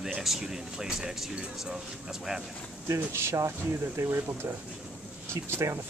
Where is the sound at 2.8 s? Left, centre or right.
Right.